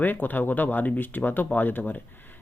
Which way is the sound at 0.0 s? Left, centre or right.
Left.